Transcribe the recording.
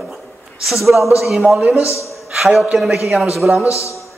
Siz bilan biz iymonlimiz, hayotga nima kelganimizni bilamiz.